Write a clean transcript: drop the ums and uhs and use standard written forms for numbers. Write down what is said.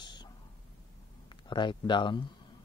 Write down.